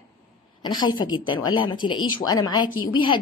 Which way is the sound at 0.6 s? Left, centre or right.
Centre.